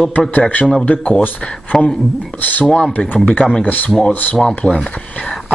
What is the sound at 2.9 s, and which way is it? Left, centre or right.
Speech, left.